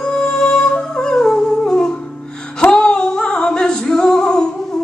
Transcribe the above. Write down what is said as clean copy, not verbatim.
Oh, I miss you.